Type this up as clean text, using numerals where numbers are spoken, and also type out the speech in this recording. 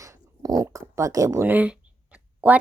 뭐 급하게 문을.